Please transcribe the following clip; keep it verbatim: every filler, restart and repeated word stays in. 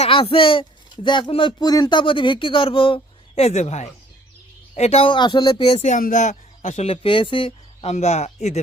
আছে যে এখন ওই পুরিনটা প্রতি ভিক্ষি করবো। এই যে ভাই, এটাও আসলে পেয়েছি আমরা, আসলে পেয়েছি আমরা ঈদে।